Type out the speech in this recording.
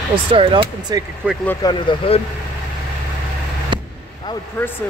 We'll start up and take a quick look under the hood. I would personally